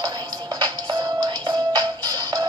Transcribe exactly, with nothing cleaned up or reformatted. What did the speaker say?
Crazy, so crazy.